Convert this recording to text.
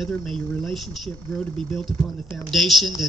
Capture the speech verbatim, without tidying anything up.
May your relationship grow to be built upon the foundation that